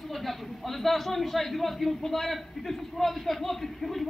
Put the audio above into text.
Село, дякую. Але зараз що мішає зібрати господаря, піти в сільську раду, сказати, хлопці, я хочу.